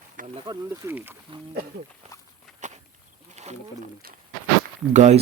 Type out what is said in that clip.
നല്ല കടുണ്ട്. ഗായ്സ്.